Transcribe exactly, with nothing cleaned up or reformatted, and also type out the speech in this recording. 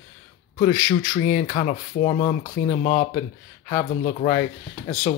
Put a shoe tree in, kind of form them, clean them up, and have them look right. And so